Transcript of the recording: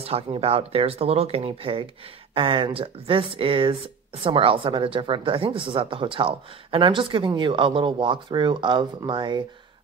Talking about. There's the little guinea pig, and this is somewhere else. I'm at a different, I think this is at the hotel, and I'm just giving you a little walkthrough of my